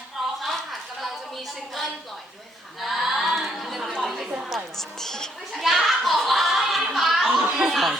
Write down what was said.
ร้อง ใช่ค่ะกำลังจะมีซิงเกิลปล่อยด้วยค่ะ ยากออกไป ปล่อย